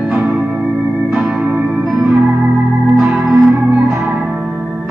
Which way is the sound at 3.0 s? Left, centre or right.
Right.